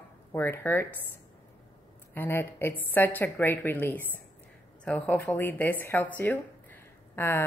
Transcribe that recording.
where it hurts. And it's such a great release. So hopefully this helps you.